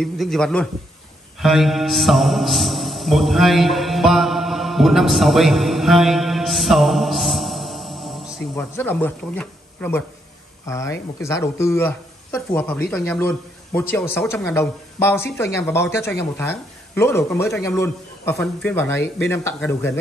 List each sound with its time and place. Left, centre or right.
0.0 s a man's voice: centre